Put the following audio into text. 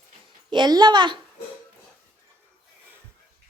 ಎಲ್ಲವ.